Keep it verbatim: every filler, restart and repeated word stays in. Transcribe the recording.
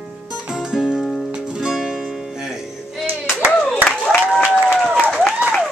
Hey.